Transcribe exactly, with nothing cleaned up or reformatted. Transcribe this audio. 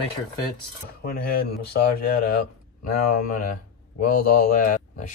Make sure it fits. Went ahead and massaged that out. Now I'm gonna weld all that. I